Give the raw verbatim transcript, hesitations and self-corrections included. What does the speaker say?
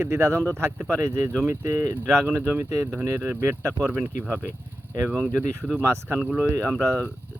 দ্বিধাদ্বন্দ্ব থাকতে পারে যে জমিতে, ড্রাগনের জমিতে ধনের বেডটা করবেন কিভাবে, এবং যদি শুধু মাঝখানগুলোই আমরা।